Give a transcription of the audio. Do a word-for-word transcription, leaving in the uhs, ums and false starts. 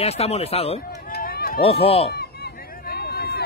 Ya está amonestado, ¿eh? ¡Ojo!